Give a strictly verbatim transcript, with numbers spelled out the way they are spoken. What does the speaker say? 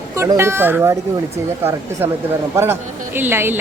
ഒരു പരിപാടിക്ക് വിളിച്ചു കഴിഞ്ഞാൽ കറക്റ്റ് സമയത്ത് വരണം. പറടാ. ഇല്ല ഇല്ല.